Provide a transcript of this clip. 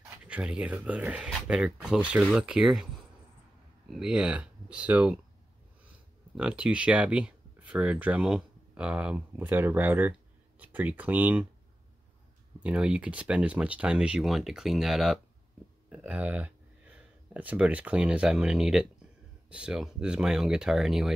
Try to get a better closer look here. Yeah, so not too shabby for a Dremmel without a router. It's pretty clean. You know, you could spend as much time as you want to clean that up. That's about as clean as I'm going to need it. So this is my own guitar anyway.